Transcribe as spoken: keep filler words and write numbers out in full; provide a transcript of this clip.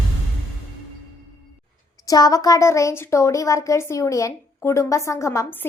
Chavakkad range toddy workers union കുടുംബ സംഗമം.